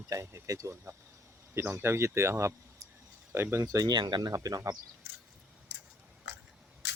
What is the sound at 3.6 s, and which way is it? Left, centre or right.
Speech, right.